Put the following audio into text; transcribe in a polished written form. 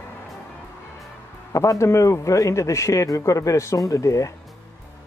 I've had to move into the shade. We've got a bit of sun today.